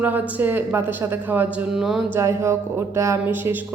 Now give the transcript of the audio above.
হচ্ছে ভাতের সাথে খাওয়ার জন্য। যাই হোক, ওটা আমি শেষ।